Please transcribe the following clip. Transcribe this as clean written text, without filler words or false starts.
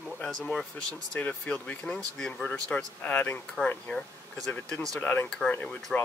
has a more efficient state of field weakening, so the inverter starts adding current here, because if it didn't start adding current, it would drop.